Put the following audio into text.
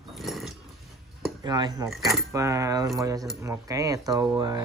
Rồi một cặp, một cái tô.